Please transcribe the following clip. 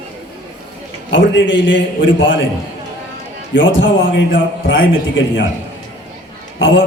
അവരുടെ ഇടയിലെ ഒരു ബാലൻ യോദ്ധാവാകേണ്ട പ്രായമെത്തിക്കഴിഞ്ഞാൽ അവർ.